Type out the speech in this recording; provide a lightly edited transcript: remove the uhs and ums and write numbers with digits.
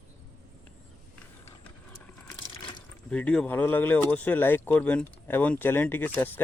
Video ভালো লাগলে অবশ্যই লাইক করবেন এবং চ্যানেলটিকে সাবস্ক্রাইব।